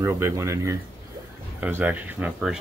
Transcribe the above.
Real big one in here. That was actually from the first